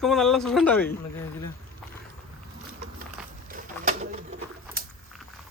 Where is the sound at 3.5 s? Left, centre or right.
Right.